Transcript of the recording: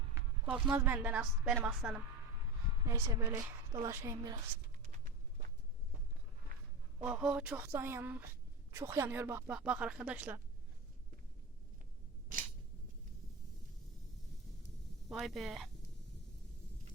Korkmaz benden benim aslanım. Neyse böyle dolaşayım biraz. Oho, çoktan yanmış. Çok yanıyor, bak bak bak arkadaşlar. Vay be.